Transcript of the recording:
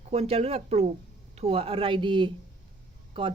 ควรจะเลือกปลูกถั่วอะไรดี ก่อน